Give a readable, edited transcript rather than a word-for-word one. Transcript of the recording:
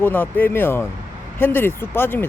거나 빼면 핸들이 쑥 빠집니다.